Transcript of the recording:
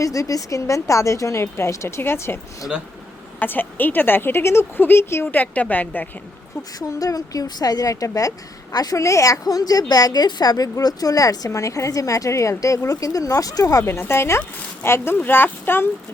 Piece দুই piece কিনবেন তাদের জন্য এই প্রাইসটা, ঠিক আছে? আচ্ছা, এইটা দেখ, এটা কিন্তু খুবই কিউট একটা ব্যাগ দেখেন, খুব সুন্দর এবং কিউট সাইজের একটা ব্যাগ। আসলে এখন যে ব্যাগের ফ্যাব্রিকগুলো চলে আসছে, মানে এখানে যে ম্যাটেরিয়ালটা, এগুলো কিন্তু নষ্ট হবে না, তাই না? একদম রাফ টাম।